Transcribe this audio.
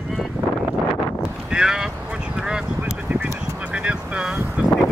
Я очень рад слышать и видеть, что наконец-то достигли.